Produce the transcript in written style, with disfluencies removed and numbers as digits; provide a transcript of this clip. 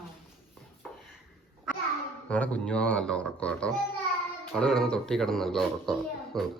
നമ്മുടെ കുഞ്ഞുമാവ നല്ല ഉറക്കം കേട്ടോ. അവിടെ കിടന്ന് തൊട്ടി കിടന്ന് നല്ല ഉറക്കമാണ്.